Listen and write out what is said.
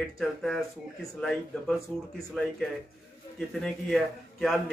चलता है, सूट की सिलाई, डबल सूट की सिलाई क्या है, कितने की है, क्या।